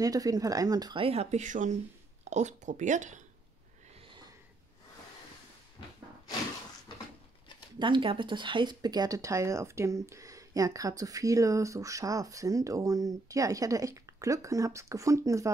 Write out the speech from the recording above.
Funktioniert auf jeden Fall einwandfrei, habe ich schon ausprobiert. Dann gab es das heiß begehrte Teil, auf dem ja gerade so viele so scharf sind. Und ja, ich hatte echt Glück und habe es gefunden. Es war